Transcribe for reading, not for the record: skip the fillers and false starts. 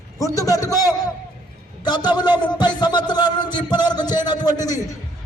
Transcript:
గుర్తుపెట్టుకో, గతంలో 30 సంవత్సరాల నుంచి ఇప్పటి వరకు చేయనటువంటిది.